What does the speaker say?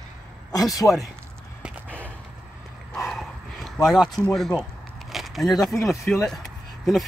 I'm sweating. Well, I got two more to go. And you're definitely gonna feel it. You're gonna